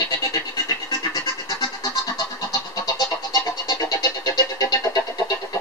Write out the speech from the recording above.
(no speech)